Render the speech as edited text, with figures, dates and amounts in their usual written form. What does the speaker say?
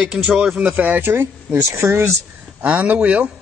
Controller from the factory. There's cruise on the wheel.